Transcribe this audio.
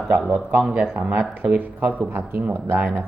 จอดรถกล้องจะสามารถสวิตช์เข้าสู่ parking mode ได้นะ